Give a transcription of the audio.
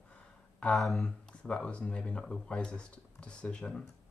So that was maybe not the wisest decision.